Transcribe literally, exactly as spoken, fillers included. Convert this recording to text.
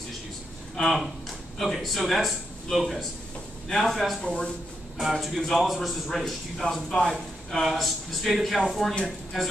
Issues. Um, okay, so that's Lopez. Now fast forward uh, to Gonzalez versus Raich, two thousand five. Uh, the state of California has